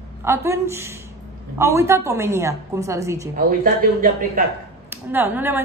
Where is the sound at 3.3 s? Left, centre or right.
Right.